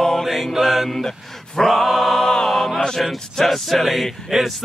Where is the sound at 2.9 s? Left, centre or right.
Centre.